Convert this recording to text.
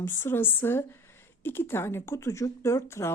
Sırası 2 tane kutucuk, 4 trabzan.